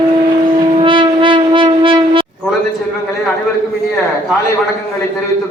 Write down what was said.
குழந்தை செல்வங்களை அனைவருக்கும் இனிய காலை வணக்கங்களை தெரிவித்துக்.